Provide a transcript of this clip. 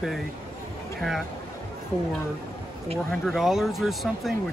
Hat for $400 or something, which